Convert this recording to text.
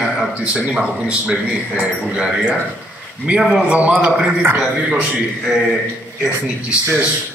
Από τη Σενίμαχο, που είναι στη σημερινή Βουλγαρία. Μία εβδομάδα πριν τη διαδήλωση, εθνικιστές